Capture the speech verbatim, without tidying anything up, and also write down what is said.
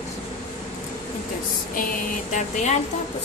Entonces, eh, dar de alta, pues.